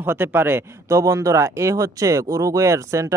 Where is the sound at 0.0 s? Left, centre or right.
Right.